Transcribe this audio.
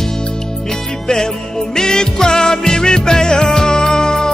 Mi fi bɛ mu mi kwa mi ri bɛ yo.